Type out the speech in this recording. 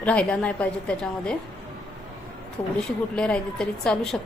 राहिला नाही पाहिजे त्याच्यामध्ये. थोडीशी गुठले राहिली तरी चालू शकते.